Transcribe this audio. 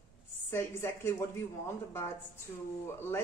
Say exactly what we want, but to let